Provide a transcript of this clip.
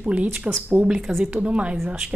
Políticas públicas e tudo mais. Eu acho que